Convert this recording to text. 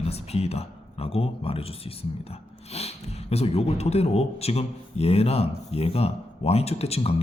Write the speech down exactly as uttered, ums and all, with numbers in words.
비다 라고 말해줄 수 있습니다. 그래서 요걸 토대로 지금 얘랑 얘가 y축 대칭 관계.